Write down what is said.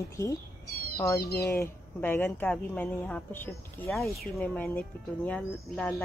थी। और ये बैगन का भी मैंने यहाँ पर शिफ्ट किया, इसी में मैंने पिटूनिया